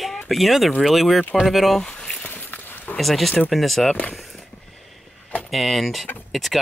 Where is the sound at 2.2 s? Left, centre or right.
Left.